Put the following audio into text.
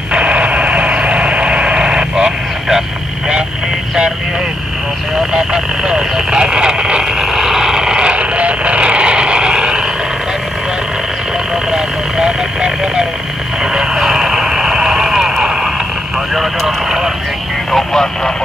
Oh, sudah. Yankee Charlie 8, Romeo Papa Kilo, your final. Roger, Roger, Yankee Go 1 Bravo.